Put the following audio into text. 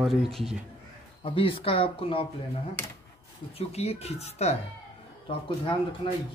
और एक ये। अभी इसका आपको नाप लेना है, तो चूँकि ये खिंचता है तो आपको ध्यान रखना है।